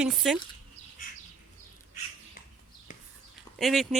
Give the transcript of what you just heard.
İnsin. Evet.